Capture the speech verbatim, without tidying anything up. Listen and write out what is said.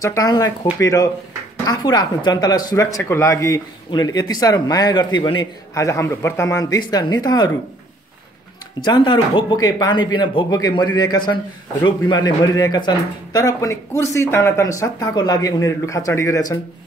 चट्टानलाई खोपेर आफू र आफ्नो जनतालाई सुरक्षाको लागि उनीहरूले यति साह्रो माया गर्थे भने आज हाम्रो वर्तमान देशका नेताहरू जनताहरू भोकभोके पानी बिना भोकभोके मरिरहेका छन्, रोग बिमारले मरिरहेका छन्, तर पनि कुर्सी तानातान सत्ताको लागि उनीहरू लुखा चढिरहेका छन्।